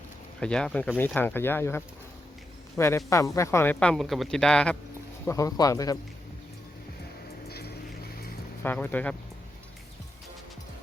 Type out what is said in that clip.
ขยะเพิ่นก็มีถังขยะอยู่ครับ แวะในปั๊มแวะขว้างในปั๊มบนกับบัติดาครับเอาไปขว้างด้วยครับ ฝากไว้ตัวครับ